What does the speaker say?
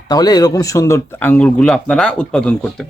তাহলে এরকম সুন্দর আঙ্গুরগুলো আপনারা উৎপাদন করতে।